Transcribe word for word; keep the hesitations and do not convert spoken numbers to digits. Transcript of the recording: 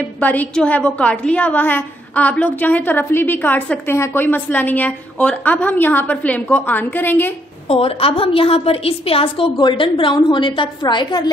बारीक जो है वो काट लिया हुआ है। आप लोग चाहें तो रफली भी काट सकते हैं, कोई मसला नहीं है। और अब हम यहाँ पर फ्लेम को ऑन करेंगे और अब हम यहाँ पर इस प्याज को गोल्डन ब्राउन होने तक फ्राई कर लेंगे।